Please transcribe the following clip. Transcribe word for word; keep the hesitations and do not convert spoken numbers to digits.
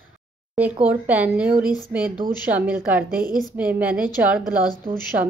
एक और पैन लें और इसमें दूध शामिल कर दें। इसमें मैंने चार गिलास दूध शामिल।